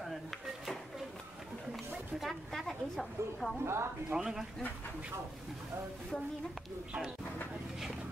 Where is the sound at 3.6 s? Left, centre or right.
Right.